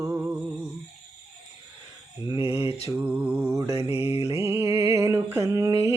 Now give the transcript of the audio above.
నే చూడనేలేను కన్నీ.